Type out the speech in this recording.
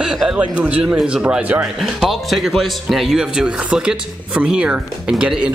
That like legitimately surprised you. All right, Hulk, take your place. Now you have to flick it from here and get it into